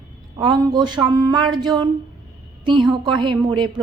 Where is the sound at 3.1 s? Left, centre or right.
Centre.